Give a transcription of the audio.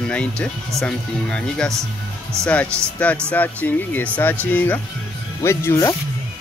90 something, nga nyiga search, start searching, ng'esearchinga wejjula.